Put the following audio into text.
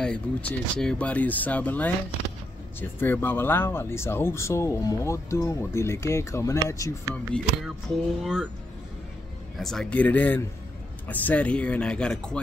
Hey, Buche, everybody in Cyberland. It's your fair Babalao, at least I hope so. Omo Odu, Odileke, coming at you from the airport. As I get it in, I sat here and I got a question.